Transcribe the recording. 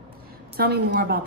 Tell me more about